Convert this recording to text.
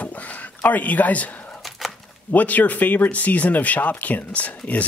All right, you guys, what's your favorite season of Shopkins? Is